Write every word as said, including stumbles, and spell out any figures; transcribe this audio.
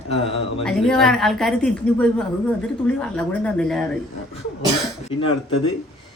ആ, ആ, അല്ലെങ്കിൽ ആൾക്കാർ തിരിഞ്ഞു പോയി, "അത് അതൊരു തുള്ളി വെള്ളം കൂടെ തന്നില്ല" പറയും. പിന്നെ അടുത്തത്.